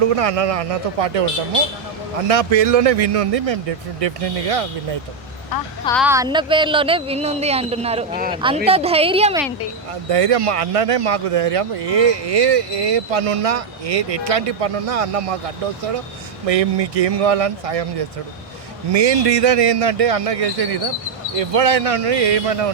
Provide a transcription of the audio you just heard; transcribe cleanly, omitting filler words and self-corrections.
కూడా అన్నతో పాటే ఉంటాము. అన్న పేరులోనే విన్ ఉంది, మేము డెఫినెట్గా విన్ అవుతాం. ఆహా, అన్న పేరులోనే విన్ ఉంది అంటున్నారు. అంత ధైర్యం ఏంటి? ఆ ధైర్యం మా అన్ననే మాకు ధైర్యం. ఏ ఏ ఏ పనున్నా, ఎట్లాంటి పనున్నా అన్న మాకు అడ్డు వస్తాడు, మేము మీకు ఏం కావాలని సాయం చేస్తాడు. మెయిన్ రీజన్ ఏంటంటే అన్న గెలిచే రీజన్ ఎవడైనా ఏమైనా.